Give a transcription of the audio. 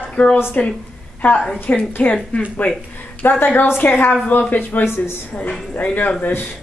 Girls can wait. Not that girls can't have low-pitched voices. I know this.